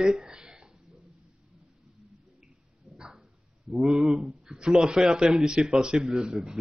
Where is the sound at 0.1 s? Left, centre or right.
Centre.